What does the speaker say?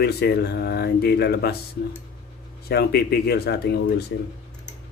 Oil seal, hindi lalabas, no? Siya ang pipigil sa ating oil seal.